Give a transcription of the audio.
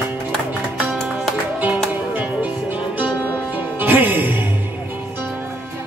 Hey!